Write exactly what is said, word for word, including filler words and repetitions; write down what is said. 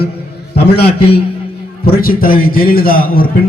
தமிழ்நாட்டில் புரட்சித் தலைவி ஜெயலலிதா ஒரு பெண்.